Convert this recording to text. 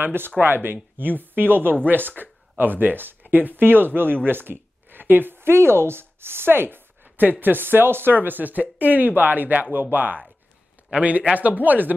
I'm describing, you feel the risk of this. It feels really risky. It feels safe to sell services to anybody that will buy. I mean, that's the point, is to